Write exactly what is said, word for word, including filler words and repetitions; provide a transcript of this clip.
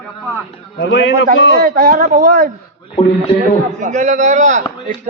नको, हे नको. तयार आहे पवन. पुढील चेंडू. सिंगल तयार.